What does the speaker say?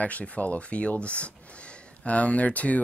Actually follow fields. There are two.